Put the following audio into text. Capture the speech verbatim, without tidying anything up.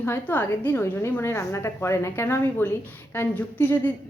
হয়তো আগের দিন, ওই জন্যই মনে হয় রান্নাটা করে না। কেন আমি বলি, কারণ যুক্তি যদি।